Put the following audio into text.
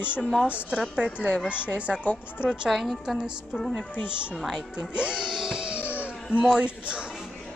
Пише Мостра 5 лева 6. А колко струва чайника не пише, майка им. Моето.